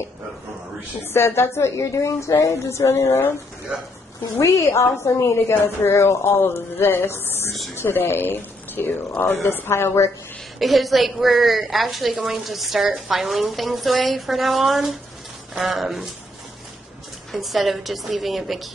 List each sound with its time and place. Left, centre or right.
1.0 s speech: left
1.8 s speech: left
3.7 s speech: centre
4.4 s speech: left
10.6 s a woman's voice: centre
17.3 s a woman's voice: centre